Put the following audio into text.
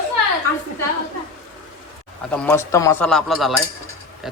आता मस्त मसाला आपला झालाय.